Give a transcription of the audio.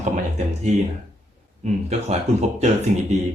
กับมันอย่างเต็มที่นะ ก็ขอให้คุณพบเจอสิ่งดี